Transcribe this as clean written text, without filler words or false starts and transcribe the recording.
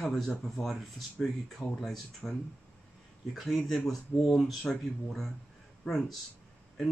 Covers are provided for Spooky Cold Laser Twin. You clean them with warm soapy water, rinse, and